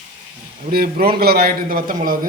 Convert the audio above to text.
அப்படியே brown colour ஆகிட்டு இந்த வத்த மிளகு.